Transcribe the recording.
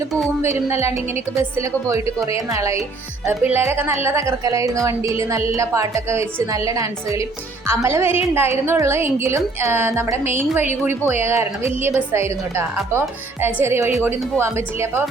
പോവും വരും എന്നല്ലാണ്ട് ഇങ്ങനെയൊക്കെ ബസ്സിലൊക്കെ പോയിട്ട് കുറേ നാളായി. പിള്ളേരൊക്കെ നല്ല തകർക്കലായിരുന്നു വണ്ടിയിൽ, നല്ല പാട്ടൊക്കെ വെച്ച് നല്ല ഡാൻസ് കളി. അമല വരെ ഉണ്ടായിരുന്നുള്ളൂ എങ്കിലും നമ്മുടെ മെയിൻ വഴി കൂടി പോയ കാരണം വലിയ ബസ്സായിരുന്നു കേട്ടോ. അപ്പോൾ ചെറിയ വഴി കൂടി ഒന്നും പോകാൻ പറ്റില്ല. അപ്പോൾ